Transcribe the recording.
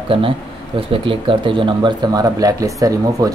करना है और उस पर क्लिक करते जो नंबर हमारा ब्लैक लिस्ट से रिमूव हो।